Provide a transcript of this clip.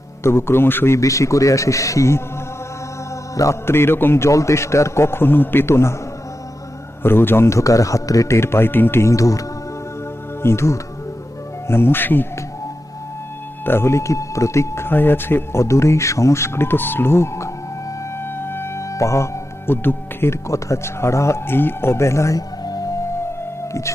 তবু ক্রমশই বেশি করে আসে শীত। রাত্রে এরকম জল তেষ্টা আর কখনো পেত না। রোজ অন্ধকার হাতরে টের পায় তিনটে ইঁদুর। ইঁদুর না মুশিক? তাহলে কি প্রতীক্ষায় আছে অদূরেই সংস্কৃত শ্লোক? পাপ ও দুঃখের কথা ছাড়া এই অবেলায় কিছু।